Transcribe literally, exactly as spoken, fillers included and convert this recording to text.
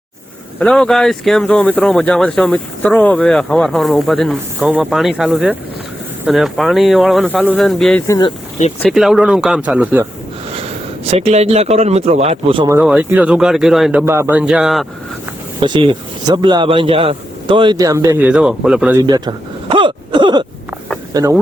Hello guys, કેમ છો મિત્રો? મજામાં છો મિત્રો? હવે સવાર સવારમાં ઊભા થઈને ઘઉંમાં પાણી ચાલુ છે અને પાણી વાળવાનું ચાલુ છે અને બે થી એક શેકલા ઉડવાનું કામ ચાલુ છે. શેકલા એટલા કરો ને મિત્રો, વાત પૂછોમાં. જો એટલો જુગાડ કર્યો, અહીં ડબ્બા બાંધ્યા, પછી ઝબલા બાંધ્યા, તોય તે આમ બેસી જાય. જવો, ઓલે પણ હજી બેઠા એને.